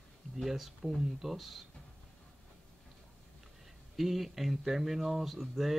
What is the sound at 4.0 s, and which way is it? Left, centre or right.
Speech, centre.